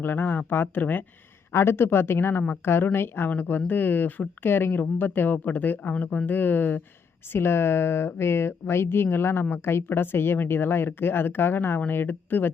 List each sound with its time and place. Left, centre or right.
0.0 s speech: left
1.5 s speech: left
7.3 s speech: left